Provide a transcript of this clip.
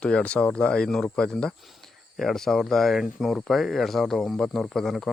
2500 ರೂಪಾಯಿದಿಂದ 2800 ರೂಪಾಯಿ, 2900 ರೂಪಾಯಿ ತನಕ.